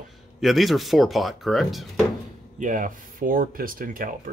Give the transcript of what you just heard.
Yeah, these are 4-pot, correct? Yeah, 4-piston caliper.